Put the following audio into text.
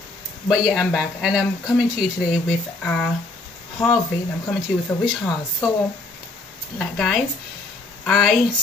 But yeah, I'm back and I'm coming to you today with a haul vid. I'm coming to you with a wish haul. So, like guys, I